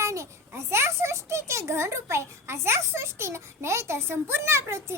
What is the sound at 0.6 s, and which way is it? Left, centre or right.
A child's voice, right.